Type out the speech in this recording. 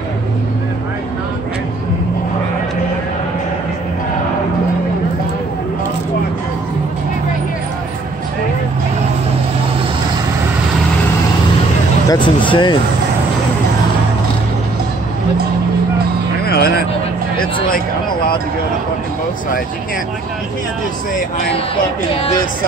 That's insane. I know, and it's like I'm allowed to go to fucking both sides. You can't just say I'm fucking this